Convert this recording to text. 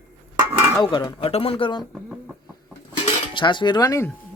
આવું કરવાનું, અટમન કરવાનું, છાશ વેરવાની ને.